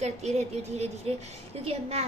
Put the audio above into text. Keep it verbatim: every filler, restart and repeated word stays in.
करती रहती हूँ धीरे धीरे, क्योंकि अब मैं।